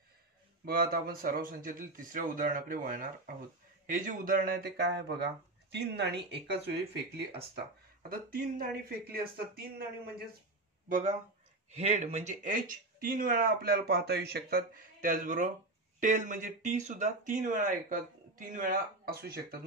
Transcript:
बघा, आता आपण सराव संचातील तिसऱ्या उदाहरणाकडे वळणार आहोत. हे जे उदाहरण आहे ते काय आहे बघा, 3 नाणी एकाच वेळी फेकली असता. आता 3 नाणी फेकली असता, 3 नाणी म्हणजेच बघा हेड म्हणजे एच 3 वेळा आपल्याला पाहता येऊ शकतात, त्याचबरोबर टेल म्हणजे टी सुद्धा 3 वेळा असू शकतात.